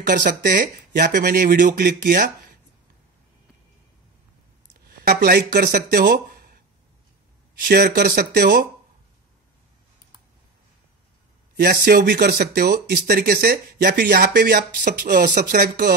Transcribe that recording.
कर सकते हैं। यहाँ पे मैंने ये वीडियो क्लिक किया, आप लाइक कर सकते हो, शेयर कर सकते हो या सेव भी कर सकते हो इस तरीके से, या फिर यहाँ पे भी आप सब्सक्राइब।